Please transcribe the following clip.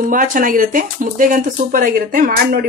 ತುಂಬಾ ಚೆನ್ನಾಗಿರುತ್ತೆ, ಮುದ್ದೆಗಂತೂ ಸೂಪರ್ ಆಗಿರುತ್ತೆ. ಮಾಡಿ ನೋಡಿ.